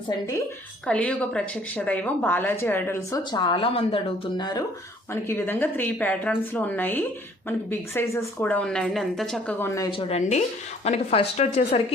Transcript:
అండి, కలియుగ ప్రత్యక్ష దైవం బాలాజీ ఐడల్స్ చాలా మంది అడుగుతున్నారు. మనకి ఈ విధంగా 3 ప్యాటర్న్స్లో ఉన్నాయి. మనకి బిగ్ సైజెస్ కూడా ఉన్నాయండి. ఎంత చక్కగా ఉన్నాయో చూడండి. మనకి ఫస్ట్ వచ్చేసరికి.